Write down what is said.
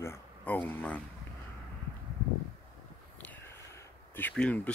Oh Mann. Die spielen bis